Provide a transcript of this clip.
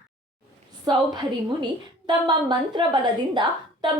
ಸೌಭರಿ ಮುನಿ ತಮ್ಮ ಮಂತ್ರಬಲದಿಂದ ತಮ್ಮ